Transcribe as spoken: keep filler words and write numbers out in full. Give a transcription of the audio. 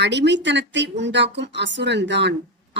அடிமைத்தனத்தை உண்டாக்கும் அசுரன்தான்.